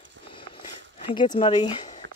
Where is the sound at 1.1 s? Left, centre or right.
Centre.